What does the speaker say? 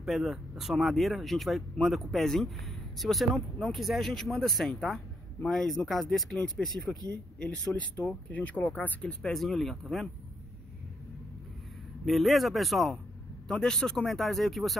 Pé da sua madeira, a gente manda com o pezinho. Se você não quiser, a gente manda sem, tá? Mas no caso desse cliente específico aqui, ele solicitou que a gente colocasse aqueles pezinhos ali, ó, tá vendo? Beleza, pessoal? Então deixe seus comentários aí o que você